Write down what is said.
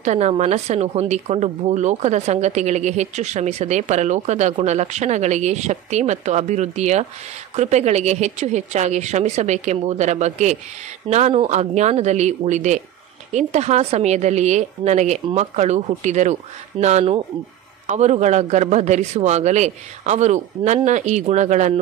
ನೂತನ ಮನಸ್ಸನ್ನು ಹೊಂದಿಕೊಂಡು ಭೂಲೋಕದ ಸಂಗತಿಗಳಿಗೆ ಹೆಚ್ಚು ಶ್ರಮಿಸದೆ ಪರಲೋಕದ ಗುಣಲಕ್ಷಣಗಳಿಗೆ, ಶಕ್ತಿ ಮತ್ತು ಅಭಿವೃದ್ಧಿಯ ಕೃಪೆಗಳಿಗೆ ಹೆಚ್ಚು ಹೆಚ್ಚಾಗಿ ಶ್ರಮಿಸಬೇಕೆಂಬುದರ ಬಗ್ಗೆ ನಾನು ಅಜ್ಞಾನದಲ್ಲಿ ಉಳಿದೆ. ಇಂತಹ ಸಮಯದಲ್ಲಿಯೇ ನನಗೆ ಮಕ್ಕಳು ಹುಟ್ಟಿದರು. ನಾನು ಅವರುಗಳ ಗರ್ಭ ಧರಿಸುವಾಗಲೇ ಅವರು ನನ್ನ ಈ ಗುಣಗಳನ್ನು.